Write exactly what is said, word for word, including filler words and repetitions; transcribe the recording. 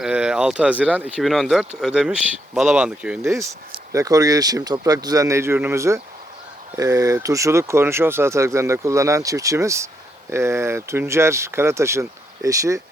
altı Haziran iki bin on dört Ödemiş Balabanlı köyündeyiz. Rekor gelişim toprak düzenleyici ürünümüzü e, turşuluk kornişon salatalıklarında kullanan çiftçimiz e, Tuncer Karataş'ın eşi.